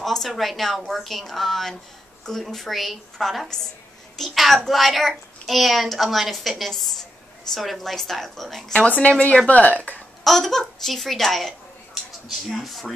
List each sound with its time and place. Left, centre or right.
0.0 s speech: centre
8.7 s speech: left
10.2 s speech: centre